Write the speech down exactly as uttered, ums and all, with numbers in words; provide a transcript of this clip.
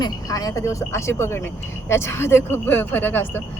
आणि एखादी वस्तू अशी पकडणे याच्यामध्ये खूप फरक असतो.